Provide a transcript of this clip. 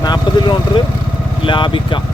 40 kilometre ലാഭിക്കാം.